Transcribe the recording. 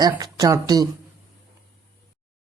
এক চাটি।